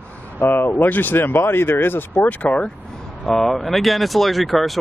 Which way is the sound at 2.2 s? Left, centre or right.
Left.